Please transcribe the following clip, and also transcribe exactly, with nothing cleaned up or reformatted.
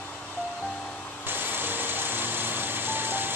(no speech)